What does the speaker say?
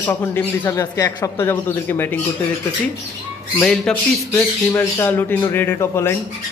কখন ডিম দিছে আমি আজকে এক সপ্তাহ যাবত ওদেরকে ম্যাটিং করতে দেখতেছি। মেলটা পিস ফ্রেশ, ফিমেলটা lutino red head opaline.